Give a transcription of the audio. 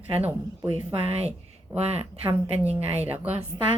ขนมปุยฝ้ายว่าทำกันยังไงแล้วก็สร้าง